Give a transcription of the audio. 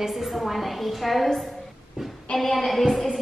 This is the one that he chose. And then this is